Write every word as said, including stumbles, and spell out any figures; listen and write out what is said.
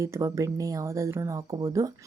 ಅಥವಾ ಬೆಣ್ಣೆ ಯಾವುದಾದ್ರೂ ಹಾಕೋಬೋದು.